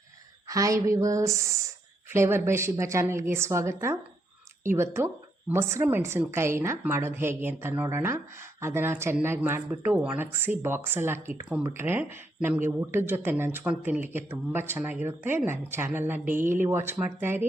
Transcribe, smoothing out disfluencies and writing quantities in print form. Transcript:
Hi viewers, flavour by Shiba ಚಾನೆಲ್ಗೆ ಸ್ವಾಗತ. ಇವತ್ತು ಮೊಸರು ಮೆಣಸಿನ್ಕಾಯಿನ ಮಾಡೋದು ಹೇಗೆ ಅಂತ ನೋಡೋಣ. ಅದನ್ನು ಚೆನ್ನಾಗಿ ಮಾಡಿಬಿಟ್ಟು ಒಣಗಿಸಿ ಬಾಕ್ಸಲ್ಲಿ ಹಾಕಿ ಇಟ್ಕೊಂಡ್ಬಿಟ್ರೆ ನಮಗೆ ಊಟದ ಜೊತೆ ನಂಚ್ಕೊಂಡು ತಿನ್ನಲಿಕ್ಕೆ ತುಂಬ ಚೆನ್ನಾಗಿರುತ್ತೆ. ನನ್ನ ಚಾನಲ್ನ ಡೈಲಿ ವಾಚ್ ಮಾಡ್ತಾಯಿರಿ.